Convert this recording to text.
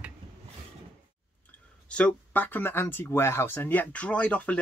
So back from the antique warehouse, and yet dried off a little.